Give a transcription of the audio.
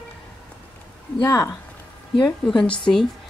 Yeah, here you can see.